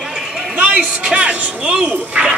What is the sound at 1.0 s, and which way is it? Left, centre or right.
Speech, centre.